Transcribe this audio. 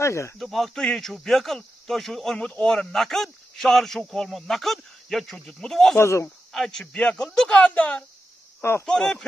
اچھا۔ دوٚپہَکھ، تُہی چھِو بیکل، تۄہہِ چھُو اوٚنمُت اورٕ نقد، شہرٕ چھُو کھولمُت نقد، ییٚتہِ چھُو دیُتمُت وۄزُم۔ وۄزُم۔ اَتہِ چھِ بیکل دُکاندار۔ توٚرے۔